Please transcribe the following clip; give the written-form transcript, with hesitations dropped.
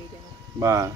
បាទ។